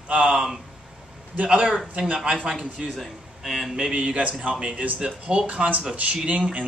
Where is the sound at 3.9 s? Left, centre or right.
Right.